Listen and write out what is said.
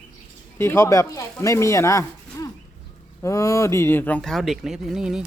ที่เขาแบบไม่มีอะนะ เออ ดีดีรองเท้าเด็กนี่นี่นี่